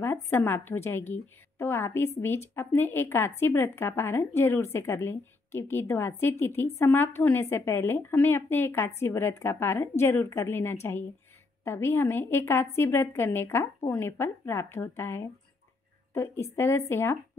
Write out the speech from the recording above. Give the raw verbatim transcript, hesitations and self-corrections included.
बाद समाप्त हो जाएगी। तो आप इस बीच अपने एकादशी व्रत का पारण जरूर से कर लें, क्योंकि द्वादशी तिथि समाप्त होने से पहले हमें अपने एकादशी व्रत का पारण जरूर कर लेना चाहिए, तभी हमें एकादशी व्रत करने का पुण्य फल प्राप्त होता है। तो इस तरह से आप।